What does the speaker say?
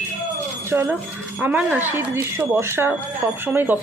চলো, আমার না শীত, গ্রীষ্ম, বর্ষা সবসময় কফি।